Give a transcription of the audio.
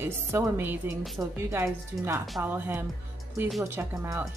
Is so amazing. So if you guys do not follow him, please go check him out.